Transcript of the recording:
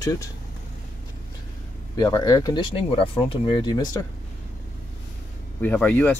Bluetooth. We have our air conditioning with our front and rear demister. We have our USB.